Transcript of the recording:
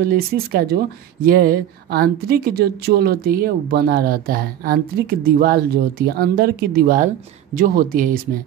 का जो ये आंतरिक जो चोल होती है वो बना रहता है, आंतरिक दीवार जो होती है, अंदर की दीवार जो होती है इसमें।